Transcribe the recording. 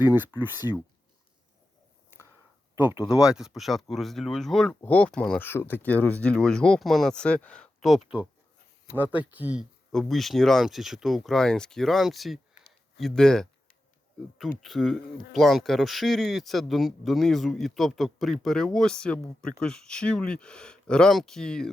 Із плюсів. Тобто, давайте спочатку розділювач Гофмана. Що таке розділювач Гофмана? Це, тобто, на такій обичній рамці чи то українській рамці іде тут планка розширюється донизу, і тобто при перевозці або при кочівлі рамки.